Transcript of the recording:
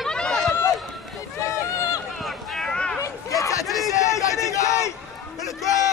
Get out to the go to goal!